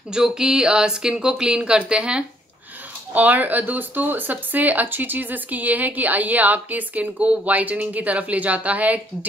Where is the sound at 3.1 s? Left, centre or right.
Right.